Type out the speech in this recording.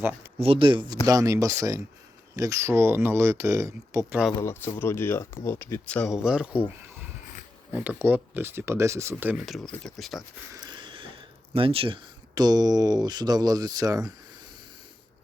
Води в даний басейн, якщо налити по правилах, це вроді як от від цього верху, отак от, десь типа 10 см, вроді якось так. Менше, то сюди влазиться.